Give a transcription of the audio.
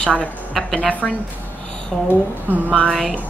Shot of epinephrine. Oh my